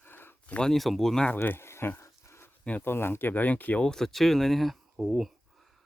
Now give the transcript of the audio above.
ผมว่านี่สมบูรณ์มากเลยฮะ เนี่ยต้นหลังเก็บแล้วยังเขียวสดชื่นเลยนี่ฮะโอ้โห